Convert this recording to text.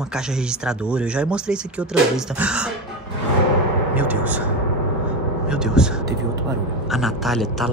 Uma caixa registradora, eu já mostrei isso aqui outras vezes, tá? Meu Deus. Meu Deus, teve outro barulho. A Natália tá